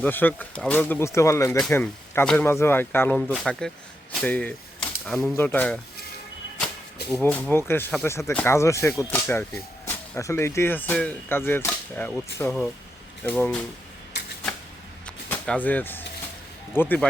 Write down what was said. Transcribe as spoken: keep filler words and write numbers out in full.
দর্শক, আপনারা তো বুঝতে পারলেন, দেখেন কাজের মাঝেও একটা আনন্দ থাকে, সেই আনন্দটা উপভোগের সাথে সাথে কাজও সে করতেছে আর কি। আসলে এটাই হচ্ছে কাজের উৎসাহ এবং কাজের গতি।